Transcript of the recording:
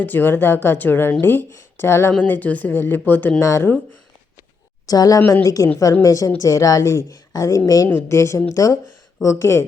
చివరిదాకా చూడండి. చాలామంది చూసి వెళ్ళిపోతున్నారు. చాలామందికి ఇన్ఫర్మేషన్ చేరాలి, అది మెయిన్ ఉద్దేశంతో. ఓకే.